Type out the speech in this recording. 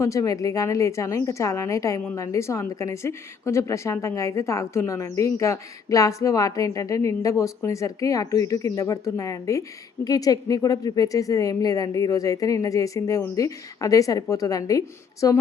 కొంచెం ఎర్లీగానే లేచాను. ఇంకా చాలానే టైం ఉందండి. సో, అందుకనేసి కొంచెం ప్రశాంతంగా అయితే తాగుతున్నానండి. ఇంకా గ్లాస్లో వాటర్ ఏంటంటే నిండా పోసుకునేసరికి అటు ఇటు కింద పడుతున్నాయండి. ఇంక ఈ చట్నీ కూడా ప్రిపేర్ చేసేది ఏం లేదండి. ఈరోజైతే నిన్న చేసిందే ఉంది. అదే సరిపోతుందండి. సో,